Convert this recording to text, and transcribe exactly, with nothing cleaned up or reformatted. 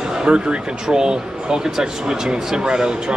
Mercury control, Pocotech switching, and Simrad electronics.